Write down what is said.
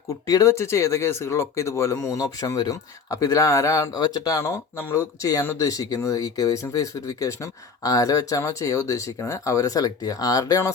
കുട്ടിയുടെ വെച്ച് ചെയ്ത കേസുകളിലൊക്കെ ഇതുപോലെ മൂന്ന് ഓപ്ഷൻ വരും. അപ്പോൾ ഇതിൽ ആരാ വെച്ചിട്ടാണോ നമ്മൾ ചെയ്യാൻ ഉദ്ദേശിക്കുന്നത്, eKYCയും ഫേസ് വെരിഫിക്കേഷനും ആരെ വെച്ചാണോ ചെയ്യാൻ ഉദ്ദേശിക്കുന്നത് അവരെ സെലക്ട് ചെയ്യുക. ആരുടെയാണോ